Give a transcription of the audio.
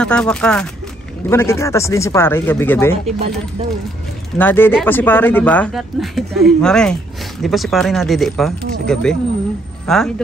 Natawa ka. Di ba nagkigatas din si pare gabi-gabi? Pati balot daw. Nadede pa si pare, di ba? Mare, di ba si pare nadede pa sa gabi? Ha?